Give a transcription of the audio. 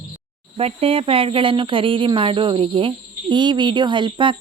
ಬಟ್ಟೆಯ ಪ್ಯಾಡ್ಗಳನ್ನು ಖರೀದಿ ಮಾಡುವವರಿಗೆ ಈ ವಿಡಿಯೋ ಹೆಲ್ಪ್.